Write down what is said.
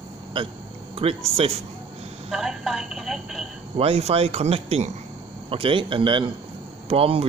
I click save. Wi-Fi connecting. Wi-Fi connecting. Okay, and then prompt.